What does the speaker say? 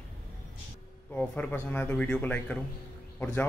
तो ऑफ़र पसंद आए तो वीडियो को लाइक करो और जाओ।